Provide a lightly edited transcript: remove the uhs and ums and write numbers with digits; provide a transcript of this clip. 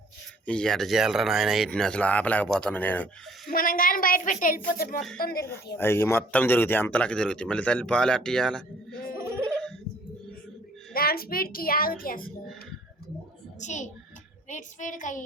ఎట చేయాలరా నాయన, వీటిని అసలు ఆపలేకపోతాను నేను. మనం కానీ బయట పెట్టి వెళ్ళిపోతే మొత్తం తిరుగుతాయి. అవి మొత్తం తిరుగుతాయి, అంతలాగా తిరుగుతాయి. మళ్ళీ తల్లి పాలు ఎట్ట ఇయ్యాల? దాని స్పీడ్ కి ఆగుతాయి అసలు. ఛీ, వీటి స్పీడ్ కి.